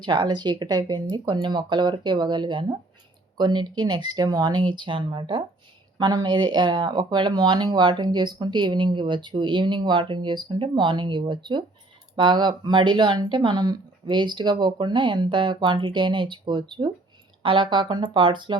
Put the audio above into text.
చాలా చీకటి అయిపోయింది. కొన్ని మొక్కల వరకు ఇవ్వగలిగాను. కొన్నిటికి next day morning ఇచ్చాను అనమాట. మనం ఇది ఒకవేళ మార్నింగ్ వాటరింగ్ చేసుకుంటే ఈవినింగ్ ఇవ్వచ్చు, ఈవినింగ్ వాటరింగ్ చేసుకుంటే మార్నింగ్ ఇవ్వచ్చు. బాగా మడిలో అంటే మనం వేస్ట్గా పోకుండా ఎంత క్వాంటిటీ అయినా ఇచ్చుకోవచ్చు. అలా కాకుండా పాట్స్లో.